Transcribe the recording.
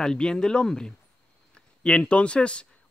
El bien del hombre. Y entonces,